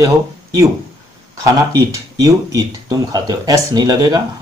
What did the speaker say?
हो, यू खाना, ईट, you eat तुम खाते हो, एस नहीं लगेगा।